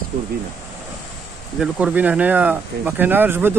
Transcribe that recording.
كوربينه. ديال الكوربينه هنايا ما كاين غير جبد.